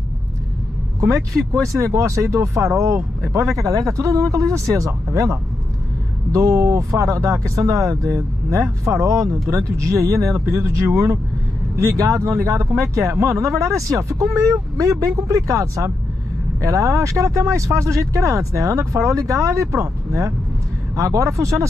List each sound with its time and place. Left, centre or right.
1.0 s speech: right